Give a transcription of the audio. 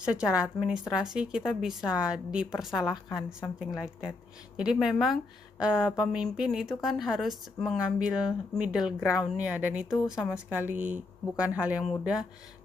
Secara administrasi kita bisa dipersalahkan, something like that. Jadi memang pemimpin itu kan harus mengambil middle groundnya dan itu sama sekali bukan hal yang mudah.